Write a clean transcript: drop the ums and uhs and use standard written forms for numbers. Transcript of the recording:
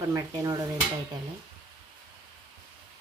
Open ಮಾಡ್ತೇನೆ, ನೋಡೋದು ಎಂತ ಐತೆ ಅಲ್ಲಿ.